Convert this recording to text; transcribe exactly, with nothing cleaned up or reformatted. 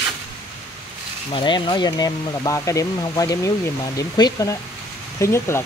Mà để em nói với anh em là ba cái điểm, không phải điểm yếu gì mà điểm khuyết đó đó. Thứ nhất là.